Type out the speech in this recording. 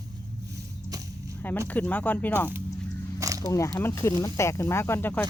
ให้มันขึ้นมาก่อนพี่น้อง ตรงเนี้ยให้มันขึ้นมันแตกขึ้นมาก่อนจะค่อย